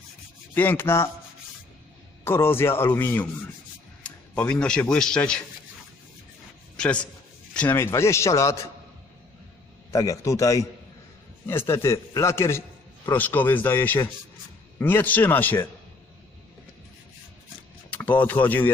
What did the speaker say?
Piękna korozja aluminium. Powinno się błyszczeć przez przynajmniej 20 lat. Tak jak tutaj. Niestety lakier proszkowy, zdaje się, nie trzyma się. Poodchodził.